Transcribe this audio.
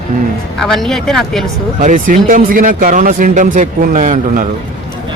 అవన్నీ అయితే నాకు తెలుసు. మరి సింటమ్స్ కింద కరోనా సింటమ్స్ ఎక్కువ ఉన్నాయి అంటున్నారు.